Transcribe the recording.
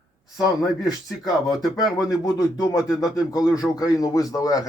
Сам найбільш цікаво, а тепер вони будуть думати над тим, коли вже Україну визнали.